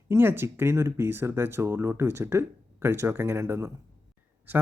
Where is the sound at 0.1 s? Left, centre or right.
Right.